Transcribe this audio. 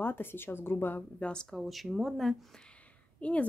Сейчас грубая вязка очень модная. И не